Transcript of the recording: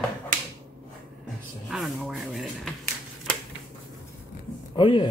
I don't know where I read it at. Oh yeah.